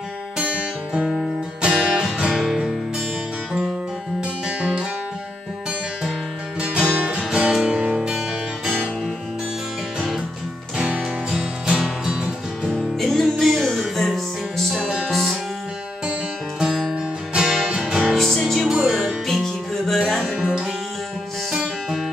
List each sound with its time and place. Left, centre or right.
0.4 s music: right
4.2 s music: centre
6.6 s music: centre
11.2 s music: centre
12.7 s music: centre
17.5 s music: centre
18.1 s music: centre
18.7 s music: centre
19.2 s music: centre
20.3 s music: right